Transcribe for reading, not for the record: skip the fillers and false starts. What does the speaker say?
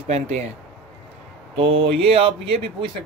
पहनते हैं। तो ये आप ये भी पूछ सकते।